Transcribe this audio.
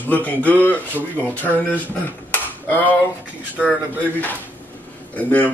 Looking good, so we're gonna turn this off, keep stirring it, baby. And then